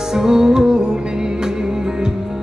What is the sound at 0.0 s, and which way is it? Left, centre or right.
Music, centre.